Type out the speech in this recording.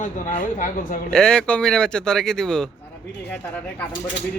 এ কমিনে বাচ্চা, তোরা কি দিব? তারা বিড়ি খায়, তারা কার্টুন ভরে বিড়ি।